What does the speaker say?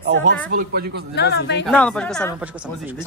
Ó, o Robson falou que pode encostar. Não, não, vem. Não, não pode encostar, não pode encostar. Mozinho, deixa.